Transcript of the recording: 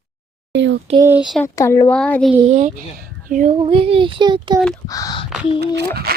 योगेश तलवारी, योगेश तलवारी.